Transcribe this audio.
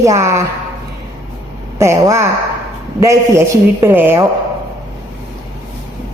ยา แต่ว่าได้เสียชีวิตไปแล้ว